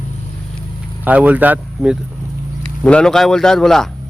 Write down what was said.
काय बोलतात मी मुलांनो, काय बोलतात बोला.